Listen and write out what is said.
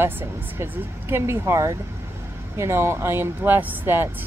Blessings, because it can be hard. You know, I am blessed that